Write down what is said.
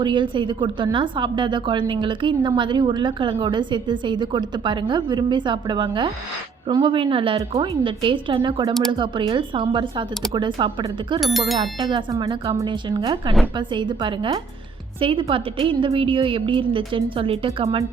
பொரியல் செய்து கொடுத்தோன்னா சாப்பிடாத குழந்தைங்களுக்கு இந்த மாதிரி உருளைக்கிழங்கோடு சேர்த்து செய்து கொடுத்து பாருங்கள், விரும்பி சாப்பிடுவாங்க. ரொம்பவே நல்லாயிருக்கும். இந்த டேஸ்டான குடமிளகா பொரியல் சாம்பார் சாதத்து கூட சாப்பிட்றதுக்கு ரொம்பவே அட்டகாசமான காம்பினேஷனுங்க. கண்டிப்பாக செய்து பாருங்கள். செய்து பார்த்துட்டு இந்த வீடியோ எப்படி இருந்துச்சுன்னு சொல்லிட்டு கமெண்ட்.